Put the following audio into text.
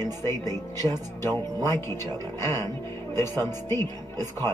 Say they just don't like each other, and their son Stephen is caught.